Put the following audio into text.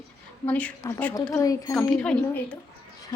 মানে আপাতত এখানে কমপ্লিট হয়নি, এই তো।